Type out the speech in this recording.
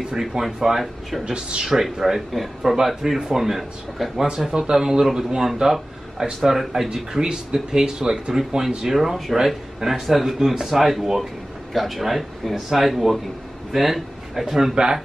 3.5. Sure. Just straight, right? Yeah. For about 3 to 4 minutes. Okay. Once I felt I'm a little bit warmed up, I decreased the pace to like 3.0, right? And I started doing side walking. Gotcha. Right? Yeah. Side walking. Then I turned back.